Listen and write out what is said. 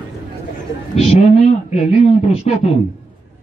Σώμα Ελλήνων Προσκόπων.